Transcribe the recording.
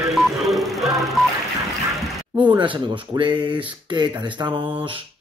Muy buenas amigos culés, ¿qué tal estamos?